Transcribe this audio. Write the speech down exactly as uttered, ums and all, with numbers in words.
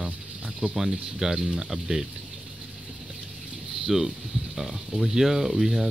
Aquaponics garden update. So uh, over here we have